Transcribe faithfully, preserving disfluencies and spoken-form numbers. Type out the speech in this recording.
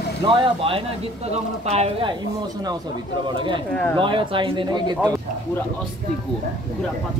लय भएन गीत त गाउन पायो क्या, इमोसन आउँछ भित्रबाट क्या, लय चाहिँदैन क्या गीत गाउन। कुरा अस्तिको कुरा।